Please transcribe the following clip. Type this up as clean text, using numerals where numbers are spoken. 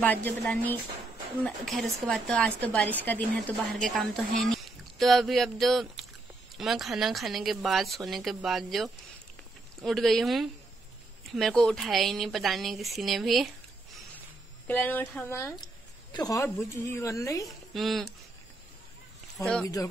बाद जो पता नहीं, खैर उसके बाद तो आज तो बारिश का दिन है तो बाहर के काम तो है नहीं। तो अभी अब जो मैं खाना खाने के बाद सोने के बाद जो उठ गई हूँ, मेरे को उठाया ही नहीं पता नहीं किसी ने भी। उठा माँ। तो।